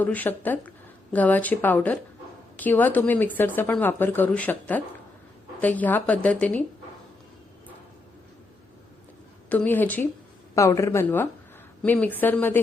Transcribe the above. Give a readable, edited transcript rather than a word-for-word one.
करू शकतात गव्हाची पावडर किंवा तुम्ही मिक्सरचा पण वापर करू शकतात. तर ह्या पद्धतीने तुम्ही ह्याची पावडर बनवा. मी मिक्सरमध्ये.